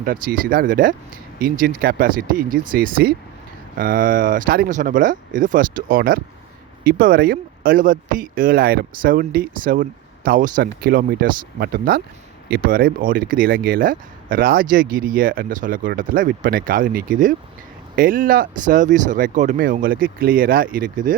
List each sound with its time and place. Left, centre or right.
0.0 s speech: right